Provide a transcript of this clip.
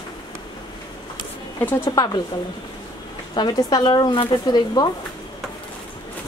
এটা হচ্ছে purple colour. তো আমি এটা সালোয়ার ওড়নাটা একটু দেখবো।